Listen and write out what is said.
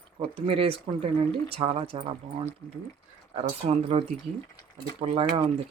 కొత్తిమీర వేసుకుంటేనండి చాలా చాలా బాగుంటుంది. రసం అందులో దిగి అది పుల్లగా ఉంది.